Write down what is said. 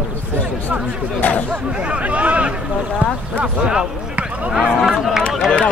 Uwaga, będzie strzelał.